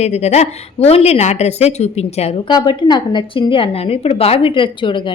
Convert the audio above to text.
కదా, ఓన్లీ నా డ్రెస్సే చూపించారు కాబట్టి నాకు నచ్చింది అన్నాను. ఇప్పుడు బాబీ డ్రెస్ చూడగానే.